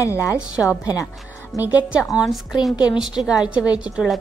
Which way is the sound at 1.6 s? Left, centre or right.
Right.